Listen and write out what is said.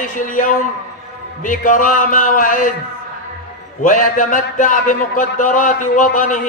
اليوم بكرامة وعز، ويتمتع بمقدرات وطنه.